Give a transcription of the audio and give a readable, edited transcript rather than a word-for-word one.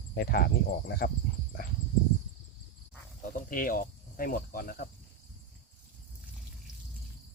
ในถาดนี้ออกนะครับ เราต้องเทออกให้หมดก่อนนะครับ